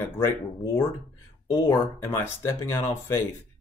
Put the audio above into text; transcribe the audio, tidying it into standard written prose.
A great reward? Or am I stepping out on faith?